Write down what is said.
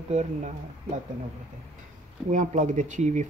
Burn nothing over there. We unplug the TV.